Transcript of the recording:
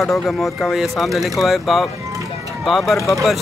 हो गया मौत का। ये सामने लिखा हुआ है बाबर बब्बर।